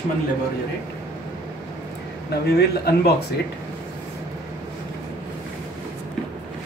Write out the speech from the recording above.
Le Bergeret. Now we will unbox it.